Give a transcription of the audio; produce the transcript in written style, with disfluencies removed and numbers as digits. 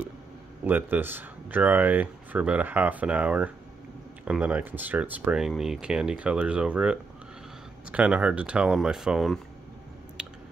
Let this dry for about a half an hour, and then I can start spraying the candy colors over it. It's kind of hard to tell on my phone.